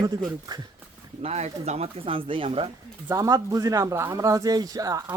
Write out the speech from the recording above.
উন্নতি করুক। না, একটু জামাতকে চান্স দেই আমরা। জামাত বুঝি না আমরা, আমরা হচ্ছে এই।